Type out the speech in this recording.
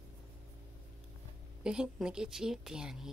Look at you, Danny.